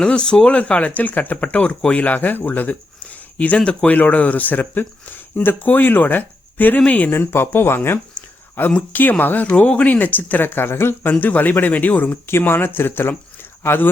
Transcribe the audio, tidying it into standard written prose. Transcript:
சோழர் காலத்தில் கட்டப்பட்ட ஒரு கோயிலாக உள்ளது. இது இந்த கோயிலோட ஒரு சிறப்பு. இந்த கோயிலோட பெருமை என்னன்னு பார்ப்போம் வாங்க. அது முக்கியமாக ரோகிணி நட்சத்திரக்காரர்கள் வந்து வழிபட வேண்டிய ஒரு முக்கியமான திருத்தலம். அது.